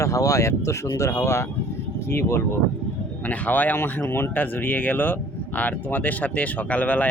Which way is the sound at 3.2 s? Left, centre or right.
Left.